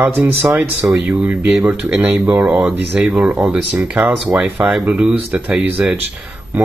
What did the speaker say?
Inside, so you will be able to enable or disable all the SIM cards, Wi-Fi, Bluetooth, data usage,